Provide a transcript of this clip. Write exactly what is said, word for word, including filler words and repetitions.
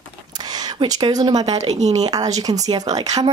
which goes under my bed at uni, and as you can see I've got like camera.